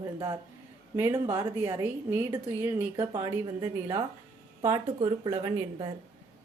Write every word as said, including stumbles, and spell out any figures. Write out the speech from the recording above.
புகழ்ந்தார். மேலும் பாரதியாரை நீடு துயில் நீக்க பாடி வந்த நிலா பாட்டுக்கொரு புலவன் என்பர்.